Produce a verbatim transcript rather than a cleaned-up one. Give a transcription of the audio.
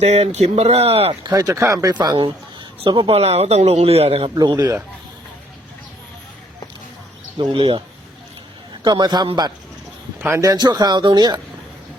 แดนเขมราฐใครจะข้ามไปฝั่งสปปลาวก็ต้องลงเรือนะครับ ลงเรือ ลงเรือ ก็มาทำบัตรผ่านแดนชั่วคราวตรงเนี้ย